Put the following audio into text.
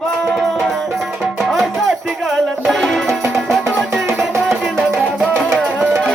असा तिघाला तरी सत्वती ग माझी लखाबाई.